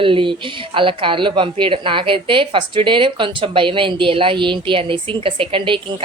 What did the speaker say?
అలా కార్లో పంపించడం నాకైతే ఫస్ట్ డేనే కొంచెం భయమైంది, ఎలా ఏంటి అనేసి. ఇంకా సెకండ్ డేకి ఇంకా.